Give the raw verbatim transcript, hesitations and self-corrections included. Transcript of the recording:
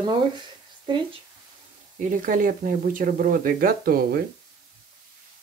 До новых встреч! Великолепные бутерброды готовы.